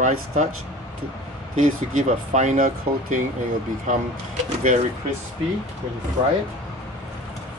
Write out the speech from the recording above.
Rice starch. This is to give a finer coating and it will become very crispy when you fry it.